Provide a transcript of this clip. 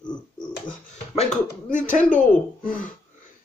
Mein Nintendo!